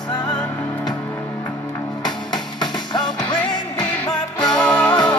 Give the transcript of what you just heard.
Sun. So bring me my